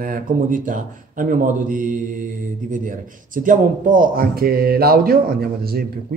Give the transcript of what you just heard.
comodità, a mio modo di vedere. Sentiamo un po' anche l'audio, andiamo ad esempio qui.